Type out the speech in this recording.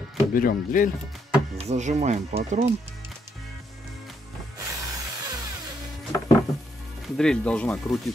Берем дрель, зажимаем патрон. Дрель должна крутиться.